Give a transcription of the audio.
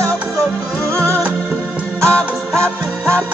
So good. I was happy, happy.